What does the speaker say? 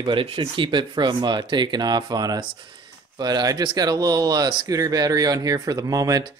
But it should keep it from taking off on us. But I just got a little scooter battery on here for the moment.